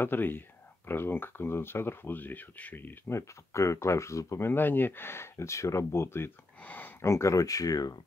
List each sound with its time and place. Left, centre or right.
0.0 s speech: left
3.1 s speech: left
4.5 s speech: left
6.6 s speech: left
7.0 s speech: left